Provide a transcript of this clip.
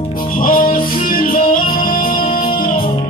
हौसला।